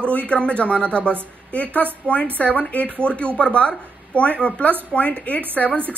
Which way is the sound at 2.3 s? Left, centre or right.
Left.